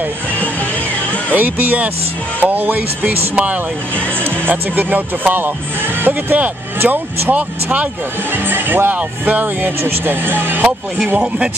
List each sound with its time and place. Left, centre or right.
1.3 s speech: right
4.2 s speech: right
8.3 s speech: right
11.1 s speech: right